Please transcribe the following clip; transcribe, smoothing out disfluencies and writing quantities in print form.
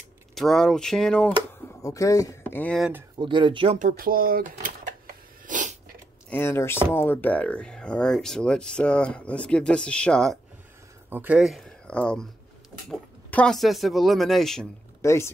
Throttle channel, okay, and we'll get a jumper plug and our smaller battery. All right, so let's give this a shot. Okay, process of elimination, basically.